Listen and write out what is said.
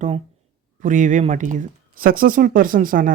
புரியவே மாட்டேங்குது. சக்ஸஸ்ஃபுல் பர்சன்ஸான.